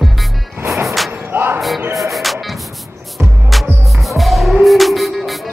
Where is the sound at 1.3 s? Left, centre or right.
Right.